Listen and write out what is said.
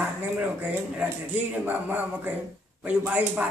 Nang ma keng, la ti ni ma keng. Pa yu bai pa.